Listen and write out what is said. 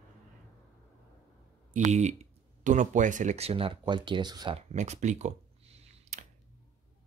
Y tú no puedes seleccionar cuál quieres usar. Me explico.